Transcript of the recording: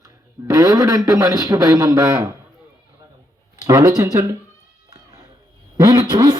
దేవుడంటే మనిషికి భయం ఉందా? ఆలోచించండి. వీళ్ళు చూసి.